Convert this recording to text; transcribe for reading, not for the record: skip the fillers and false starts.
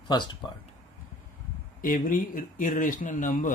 First part, every irrational number.